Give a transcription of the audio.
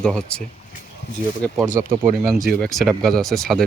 হচ্ছে। জিও ব্যাগে পর্যাপ্ত পরিমাণ geo bag set up গাছ আছে ছাদের।